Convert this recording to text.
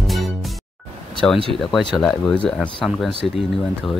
Chào anh chị đã quay trở lại với dự án Sun Grand City New An Thới.